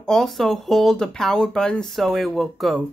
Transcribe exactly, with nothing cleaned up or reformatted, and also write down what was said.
Also hold the power button so it will go.